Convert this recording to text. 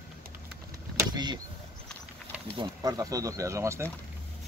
Φύγει. Λοιπόν, πάρτε αυτό, δεν το χρειαζόμαστε.